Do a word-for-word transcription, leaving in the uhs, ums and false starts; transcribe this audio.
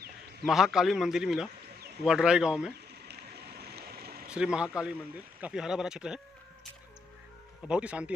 महाकाली मंदिर मिला वडराई गांव में, श्री महाकाली मंदिर। काफ़ी हरा भरा क्षेत्र है और बहुत ही शांति।